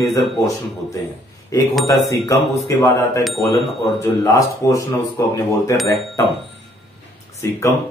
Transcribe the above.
Major portion होते हैं। एक होता है सीकम, उसके बाद आता है कोलन, और जो लास्ट पोर्शन है उसको अपने बोलते हैं रेक्टम। सीकम,